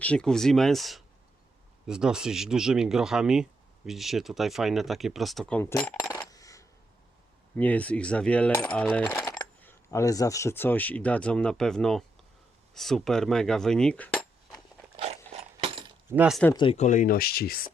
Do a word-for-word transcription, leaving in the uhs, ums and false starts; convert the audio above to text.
Liczników Siemens z dosyć dużymi grochami. Widzicie tutaj fajne takie prostokąty. Nie jest ich za wiele, ale, ale zawsze coś i dadzą na pewno super mega wynik. W następnej kolejności.